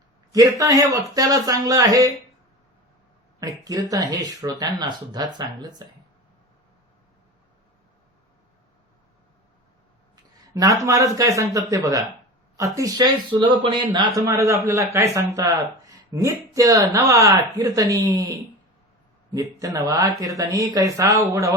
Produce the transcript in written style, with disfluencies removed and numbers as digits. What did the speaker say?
कीर्तन हे वक्त्याला चांगलं आहे आणि कीर्तन हे श्रोत्यांना सुद्धा चांगलंच आहे. नाथ महाराज काय सांगतात ते बघा. अतिशय सुलभपणे नाथ महाराज आपल्याला काय सांगतात? नित्य नवा कीर्तनी, नित्य नवा कीर्तनी कैसा ओढवा.